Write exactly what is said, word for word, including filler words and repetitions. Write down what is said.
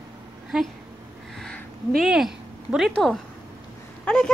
Ay. B, burrito. Halika.